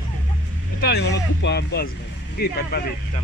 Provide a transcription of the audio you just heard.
Teli van a kupám, bazd meg. Gépet bevittem.